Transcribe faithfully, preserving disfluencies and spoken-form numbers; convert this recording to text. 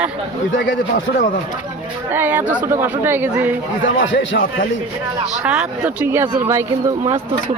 ইটা KG পাঁচশো টাকা দাম। এই এত ছোট পাঁচশো টাকা কেজি। ইটা মাসে সাত খালি। স্বাদ তো ঠিক আছে ভাই, কিন্তু মাছ তো ছোট।